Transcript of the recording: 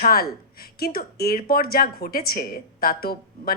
কিন্তু এরপর যা ঘটেছে তা তো।